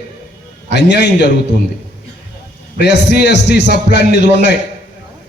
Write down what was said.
అన్యాయం జరుగుతుంది. ఇప్పుడు SC ST sub plan నిధులు ఉన్నాయి.